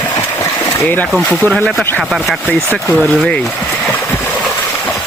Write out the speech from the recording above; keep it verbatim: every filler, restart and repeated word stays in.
এইরকম পুকুর হলে তো সাঁতার কাটতে ইচ্ছে করবেই।